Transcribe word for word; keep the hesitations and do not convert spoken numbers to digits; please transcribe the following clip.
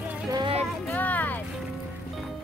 Good. Good.